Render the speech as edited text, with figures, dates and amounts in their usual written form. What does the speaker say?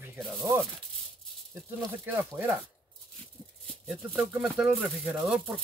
Refrigerador. Este no se queda afuera. Este tengo que meterlo al refrigerador porque